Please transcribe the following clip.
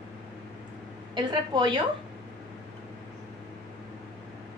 El repollo.